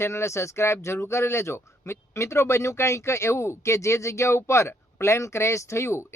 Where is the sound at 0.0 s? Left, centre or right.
Left.